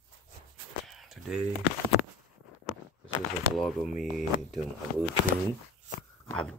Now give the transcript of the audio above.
Today, this is a vlog of me doing my routine. I've